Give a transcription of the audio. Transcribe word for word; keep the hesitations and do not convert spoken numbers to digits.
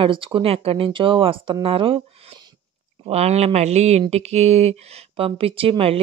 నడుచుకుని ఎక్కడి నుంచో వస్తున్నారు. వాళ్ళని మళ్ళీ ఇంటికి పంపించి మళ్ళీ.